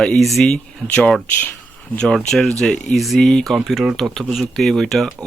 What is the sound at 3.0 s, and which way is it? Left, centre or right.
Speech, centre.